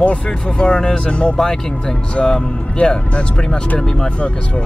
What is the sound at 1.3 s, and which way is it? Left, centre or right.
Speech, centre.